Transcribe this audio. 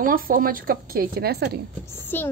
Uma forma de cupcake, né, Sarinha? Sim.